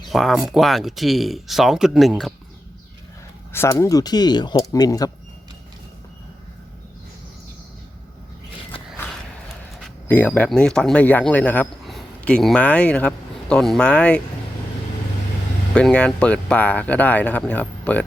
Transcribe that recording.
ความกว้างอยู่ที่ 2.1 ครับ สันอยู่ที่ 6 มิลครับ เนี่ยแบบนี้ฟันไม่ยั้งเลยนะครับ กิ่งไม้นะครับ ต้นไม้ เป็นงานเปิดป่าก็ได้นะครับเนี่ยครับเปิด